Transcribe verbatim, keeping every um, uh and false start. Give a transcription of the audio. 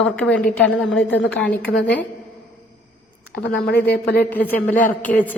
അവർക്ക് വേണ്ടിയിട്ടാണ് നമ്മൾ ഇതൊന്ന് കാണിക്കുന്നത്. അപ്പോൾ നമ്മൾ ഇതേപോലെ ഇഡ്ഡലി ചെമ്പിൽ ഇറക്കി വെച്ച്.